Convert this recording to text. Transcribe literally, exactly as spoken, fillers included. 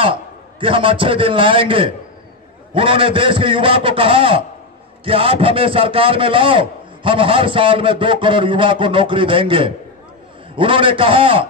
कि हम अच्छे दिन लाएंगे। उन्होंने देश के युवा को कहा कि आप हमें सरकार में लाओ, हम हर साल में दो करोड़ युवा को नौकरी देंगे। उन्होंने कहा।